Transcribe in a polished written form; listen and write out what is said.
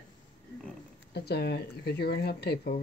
That's alright, because you're going to have tape over.